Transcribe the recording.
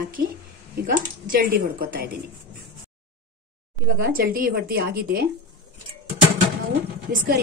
ಹಾಕಿ ಈಗ ಜಲ್ಡಿ ಹೊಡ್ಕೋತಾ ಇದ್ದೀನಿ. ಇವಾಗ ಜಲ್ಡಿ ಹೊಡೆದಿ ಆಗಿದೆ. ನಾವು ವಿಸ್ಕರ್.